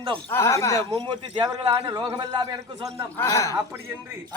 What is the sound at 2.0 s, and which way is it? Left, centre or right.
A man's voice, right.